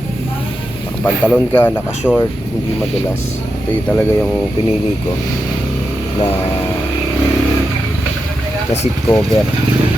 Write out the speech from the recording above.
Nakapantalon ka, naka-short, hindi madulas. Ito yung talaga yung pinili ko na seat cover.